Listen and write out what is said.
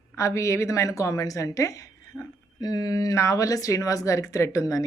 అవి ఏ విధమైన కామెంట్స్ అంటే, నా వల్ల శ్రీనివాస్ గారికి థ్రెట్ ఉందని.